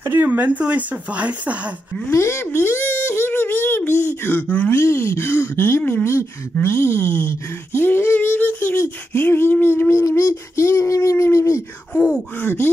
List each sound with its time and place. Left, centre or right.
0.1 s speech: right
2.0 s speech: left
12.4 s speech: left